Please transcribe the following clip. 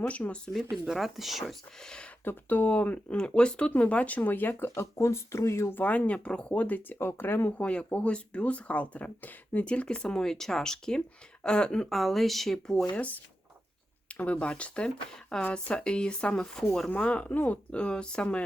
Можемо собі підбирати щось. Тобто ось тут ми бачимо, як конструювання проходить окремого якогось бюстгальтера. Не тільки самої чашки, але ще й пояс. Ви бачите, і саме форма, ну, саме.